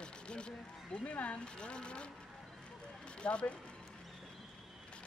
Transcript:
भूमि ma'am. यहाँ पे।